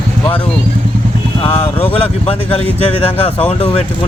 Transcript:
వారు రోగులకు ఇబ్బంది కలిగించే విధంగా సౌండ్ పెట్టుకుంటూ.